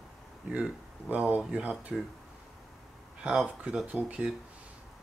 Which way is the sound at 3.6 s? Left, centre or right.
Centre.